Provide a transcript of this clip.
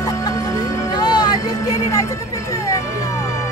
No, I'm just kidding. I took a picture.